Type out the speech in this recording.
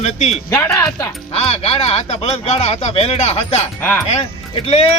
નથી. ગાડા હતા. હા, ગાડા હતા, બળદ ગાડા હતા, વેલડા હતા. હા. હે? એટલે.